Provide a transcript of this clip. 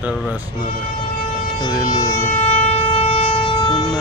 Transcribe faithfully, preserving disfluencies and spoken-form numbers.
असणार आहे रेल्वे. पुन्हा.